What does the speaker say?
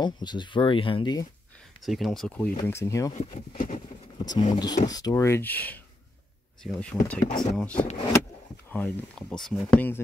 Which is very handy. So you can also cool your drinks in here. Got some more additional storage. So if you want to take this out, hide a couple of small things.